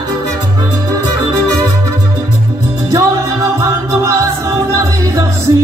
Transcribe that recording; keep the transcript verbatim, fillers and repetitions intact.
Yo ya no aguanto más una vida así.